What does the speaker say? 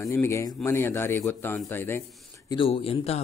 ನಿಮಗೆ ಮನೆಯ ದಾರಿ ಗೊತ್ತಾ ಅಂತ ಇದೆ. ಇದು ಎಂತಹ.